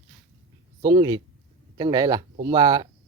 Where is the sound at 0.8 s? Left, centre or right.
Centre.